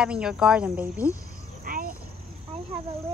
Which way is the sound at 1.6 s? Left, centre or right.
Right.